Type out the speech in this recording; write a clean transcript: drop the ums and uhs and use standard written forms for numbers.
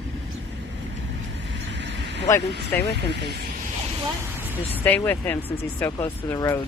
Logan, stay with him, please. What? Just stay with him since he's so close to the road.